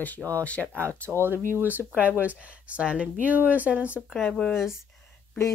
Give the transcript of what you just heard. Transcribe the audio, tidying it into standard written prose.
You all. Shout out to all the viewers, subscribers, silent viewers, silent subscribers. Please.